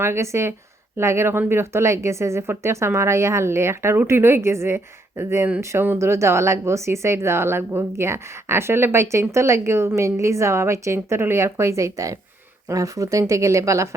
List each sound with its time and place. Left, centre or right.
0.0 s a woman's voice: right